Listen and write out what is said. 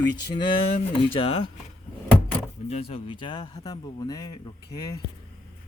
위치는 의자, 운전석 의자 하단 부분에 이렇게.